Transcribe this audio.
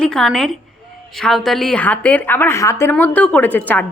কানের, সাঁওতালি হাতের, আবার হাতের মধ্যেও করেছে চার।